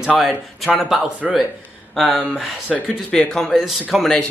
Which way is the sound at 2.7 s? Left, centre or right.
Centre.